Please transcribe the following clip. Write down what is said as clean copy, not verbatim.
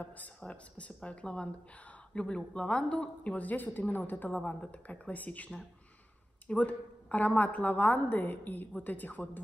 Посыпают лавандой. Люблю лаванду. И вот здесь вот именно вот эта лаванда такая классичная. И вот аромат лаванды и вот этих вот